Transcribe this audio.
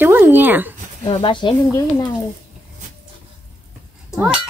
Chú ăn nha. Rồi ba sẽ miếng dưới cho nó ăn đi.